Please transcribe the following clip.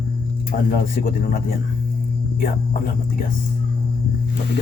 Ano lang, sikutin lang natin yan. Yeah, ala, matigas. Matigas.